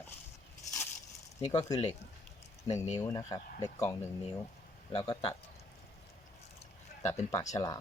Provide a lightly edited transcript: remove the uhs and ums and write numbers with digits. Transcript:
นี่ก็คือเหล็ก 1 นิ้วนะครับ เหล็กกล่อง 1 นิ้ว เราก็ตัดเป็นปากฉลาม